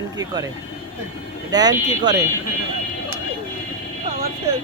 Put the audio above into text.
কি করে, দেন কি করে।